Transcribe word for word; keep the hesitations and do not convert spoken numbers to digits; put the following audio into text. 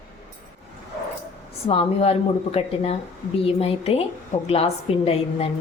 స్వామివారి ముడుపు కట్టిన బియ్యం అయితే ఒక గ్లాస్ పిండి అయిందండి.